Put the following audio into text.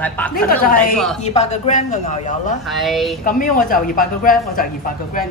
係白呢個就係200個 gram 嘅牛油啦。咁樣我就200個 gram，我就200個 gram。